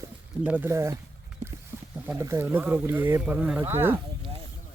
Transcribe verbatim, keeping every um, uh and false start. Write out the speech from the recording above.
இந்த இடத்துல இந்த பட்டத்தை இழுக்கிறக்கூடிய ஏற்பாடு நடக்குது.